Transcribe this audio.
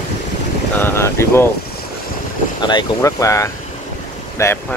Rivo ở đây cũng rất là đẹp ha.